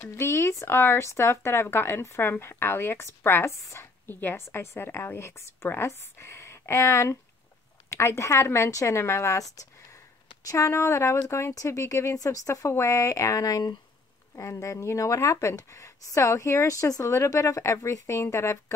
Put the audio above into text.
These are stuff that I've gotten from AliExpress. Yes, I said AliExpress. And I had mentioned in my last channel that I was going to be giving some stuff away, and then you know what happened. So here's just a little bit of everything that I've